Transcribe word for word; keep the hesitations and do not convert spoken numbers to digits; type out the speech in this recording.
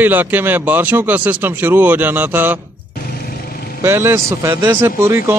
इलाके में बारिशों का सिस्टम शुरू हो जाना था। पहले सफ़ेदे से पूरी कौम।